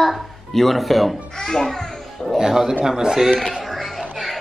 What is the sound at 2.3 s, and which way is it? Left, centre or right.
Speech, centre.